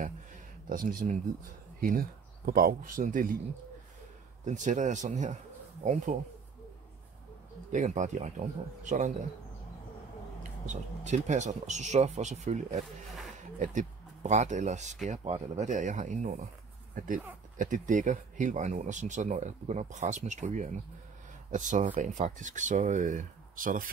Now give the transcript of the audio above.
Der er sådan ligesom en hvid hinde på bagsiden, det er limen. Den sætter jeg sådan her ovenpå. Lægger den bare direkte ovenpå. Sådan der. Og så tilpasser den, og så sørger for selvfølgelig, at det bræt eller skærebræt, eller hvad det er, jeg har indenunder, at det dækker hele vejen under, sådan så når jeg begynder at presse med strygejernet, at så rent faktisk, så er der.